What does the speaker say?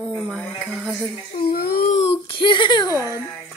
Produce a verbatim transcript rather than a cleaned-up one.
Oh my god. No, killed.